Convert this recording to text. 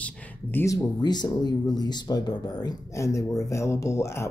These were recently released by Burberry, and they were available at